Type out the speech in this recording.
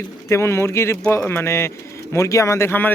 তেমন মুরগির মানে মুরগি আমাদের খামারে।